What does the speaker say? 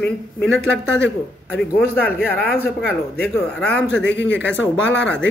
Minute लगता देखो। अभी गोश्त डाल के आराम से पका लो, देखो आराम से देखेंगे कैसा उबाल आ रहा।